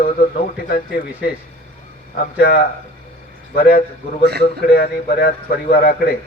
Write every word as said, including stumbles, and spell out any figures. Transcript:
जवळजवळ नऊ ठिकाणचे विशेष आमच्या बऱ्याच गुरुबंधूंकडे आणि बऱ्याच परिवाराकडे.